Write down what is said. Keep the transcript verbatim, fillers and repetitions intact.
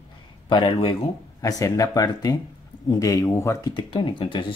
para luego hacer la parte de dibujo arquitectónico. Entonces